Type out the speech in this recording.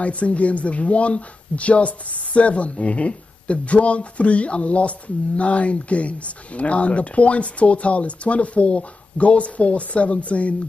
19 games, they've won just 7. They've drawn 3 and lost 9 games. And the points total is 24, goals for 17,